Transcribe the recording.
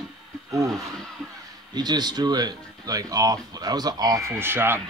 Ooh. He just threw it like awful. That was an awful shot.